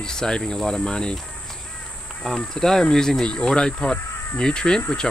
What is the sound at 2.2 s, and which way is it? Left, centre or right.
Speech, centre.